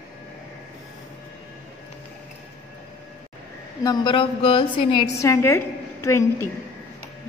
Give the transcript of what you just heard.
Number of girls in 8th standard 20.